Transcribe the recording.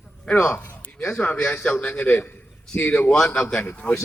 အဲ့တော့ဒီမြတ်စွာဘုရားလျှောက်လှမ်းခဲ့တဲ့ခြေတော်ဘွားနောက်ကနေကျွန်တော်။